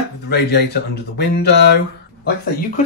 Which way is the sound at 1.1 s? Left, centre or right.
Left.